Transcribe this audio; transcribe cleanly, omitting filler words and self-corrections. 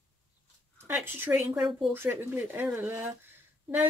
Extra treat, incredible paw strip, include no.